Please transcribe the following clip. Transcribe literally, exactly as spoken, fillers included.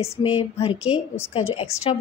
इसमें भर के उसका जो एक्स्ट्रा।